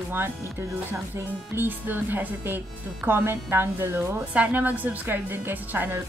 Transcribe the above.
You want me to do something, please don't hesitate to comment down below. Sana mag-subscribe din kayo sa channel.